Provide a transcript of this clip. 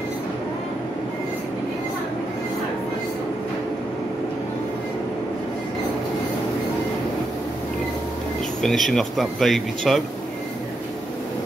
Just finishing off that baby toe.